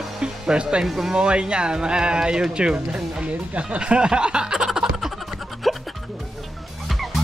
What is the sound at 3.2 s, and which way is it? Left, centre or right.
Snicker, right.